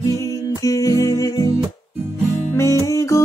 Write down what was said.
ꯃꯤꯡꯒꯦ।